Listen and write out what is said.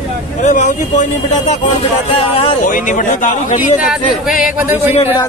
अरे बाबूजी कोई नहीं बिठाता, कौन बिठाता है यार? कोई नहीं बिठाता। गाड़ी खड़ी है एक बंदे। इसी में बिठा।